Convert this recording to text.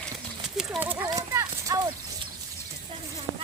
Out.